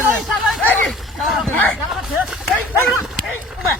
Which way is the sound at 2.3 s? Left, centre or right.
Centre.